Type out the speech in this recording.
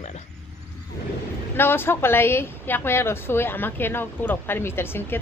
Nogo sok palai yakma yak rok sui ama khe nok huk rok phari mister sing khe.